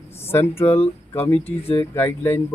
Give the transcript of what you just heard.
Central Committee je guideline.